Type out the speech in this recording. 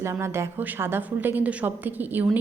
না। দেখো সাদা ফুলটা কিন্তু সব থেকে ইউনিক।